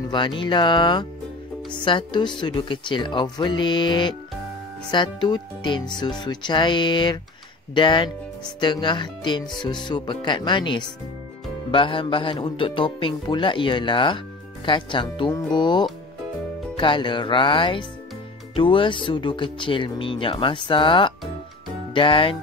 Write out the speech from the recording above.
Vanila, 1 sudu kecil ovalette, 1 tin susu cair dan setengah tin susu pekat manis. Bahan-bahan untuk topping pula ialah kacang tumbuk, color rice, 2 sudu kecil minyak masak dan